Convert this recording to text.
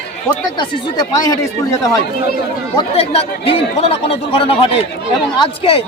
প্রত্যেকটা শিশুকে পায়ে হেঁটে স্কুল যেতে হয়। প্রত্যেক দিন কোনো না কোনো দুর্ঘটনা ঘটে এবং আজকে।